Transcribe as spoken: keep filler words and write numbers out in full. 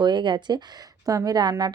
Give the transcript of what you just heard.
হয়ে গেছে। তো আমি রান্নাটা।